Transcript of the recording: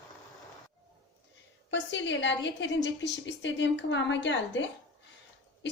Fasulyeler yeterince pişip istediğim kıvama geldi.